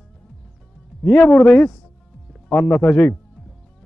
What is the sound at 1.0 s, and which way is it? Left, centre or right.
A man's voice, left.